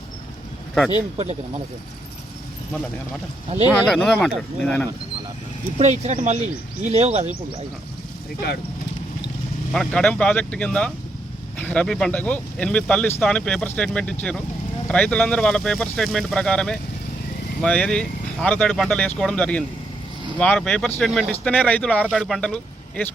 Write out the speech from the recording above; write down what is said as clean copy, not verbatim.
Start. Same ఇప్పట్లేకనా మళ్ళీ same. మళ్ళీ నేను మాట. లేదు. నువ్వే మాట్లాడు, నేను అయినా. ఇప్పుడే ఇచ్చినట్టు మళ్ళీ ఈ లేవు కదా ఇప్పుడు అవి. రికార్డు. మన కడెం ప్రాజెక్టు కింద రబీ పంటకు 8 తల్లు ఇస్తా అని పేపర్ స్టేట్మెంట్ ఇచ్చారు. రైతులందరూ వాళ్ళ పేపర్ స్టేట్మెంట్ ప్రకారమే ఏది ఆరుతడి పంటలు వేసుకోవడం జరిగింది. వారు పేపర్ స్టేట్మెంట్ ఇస్తేనే రైతులు ఆరుతడి పంటలు వేసుకో.